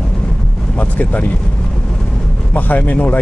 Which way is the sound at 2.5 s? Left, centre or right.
Left.